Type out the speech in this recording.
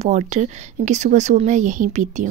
Water, क्योंकि सुबह सुबह मैं यहीं पीती हूँ।